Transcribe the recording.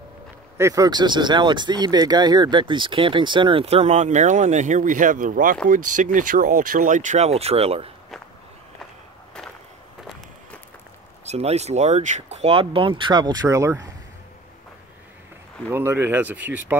Hey folks, this is Alex, the eBay guy here at Beckley's Camping Center in Thurmont, Maryland, and here we have the Rockwood Signature Ultralight Travel Trailer. It's a nice large quad bunk travel trailer. You will note it has a few spots.